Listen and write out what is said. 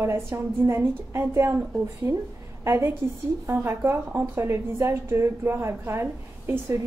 Relation dynamique interne au film, avec ici un raccord entre le visage de Gloire Abgrall et celui